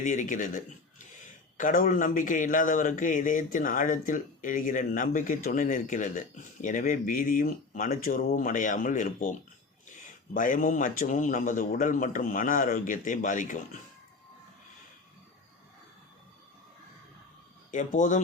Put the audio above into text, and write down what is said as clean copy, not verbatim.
இருக்கிறது. கடவுள் நம்பிக்கை இல்லாதவருக்கு இதயத்தின் ஆழத்தில் எழுகிற நம்பிக்கை துணை நிற்கிறது. எனவே பீதியும் மனச்சோர்வும் அடையாமல் இருப்போம். பயமும் அச்சமும் நமது உடல் மற்றும் மன ஆரோக்கியத்தை பாதிக்கும். எப்போதும்.